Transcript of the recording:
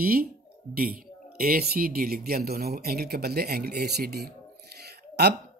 ACD लिख दिया हम दोनों एंगल के बदले एंगल ACD। अब।